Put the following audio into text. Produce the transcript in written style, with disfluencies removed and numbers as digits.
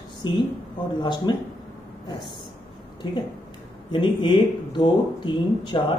C और last में S, ठीक है। यानी 1 2 3 4।